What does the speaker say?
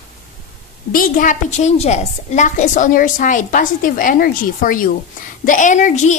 Big happy changes. Luck is on your side. Positive energy for you. The energy